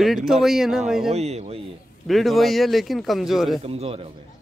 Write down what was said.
Breed तो वही है ना भाई? वही है, वही है। ब्रीड वही है लेकिन कमज़ोर है। कमज़ोर हो गए।